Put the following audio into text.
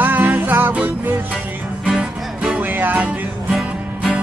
I would miss you the way I do.